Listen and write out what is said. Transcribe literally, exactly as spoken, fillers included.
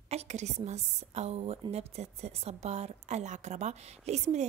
الكريسماس أو نبتة صبار العقربة. الاسم.